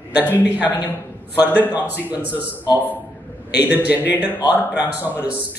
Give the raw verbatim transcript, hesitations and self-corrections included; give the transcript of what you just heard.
That will be having a further consequences of either generator or transformer is.